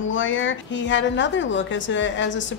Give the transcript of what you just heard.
Lawyer. He had another look as a